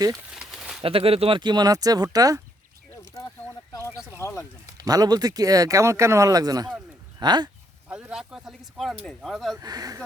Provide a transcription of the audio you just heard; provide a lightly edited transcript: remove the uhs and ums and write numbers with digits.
তাতে করে তোমার কি মনে হচ্ছে ভুট্টা? ভুট্টাটা কেমন একটা আমার কাছে ভালো লাগছে না। ভালো বলতে কেমন, কেন ভালো লাগছে না? করার নেই। হ্যাঁ, ভাজি রাগ করে তাহলে কিছু করার নেই। আমরা তো।